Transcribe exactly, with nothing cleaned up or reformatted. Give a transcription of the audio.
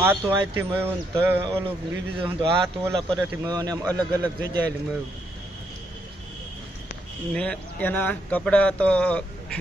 માથું અહીંથી મળ્યું ને તો ઓલું બીજું તો હાથ ઓલા પરેથી મળ્યો ને એમ અલગ અલગ જગ્યાએ મળ્યું. ને એના કપડાં તો.